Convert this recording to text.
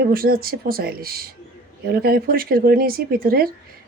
বসে যাচ্ছে পচা ইলিশ। এগুলোকে আমি পরিষ্কার করে নিয়েছি, ভিতরের।